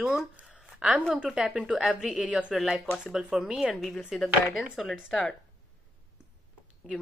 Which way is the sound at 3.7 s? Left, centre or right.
Centre.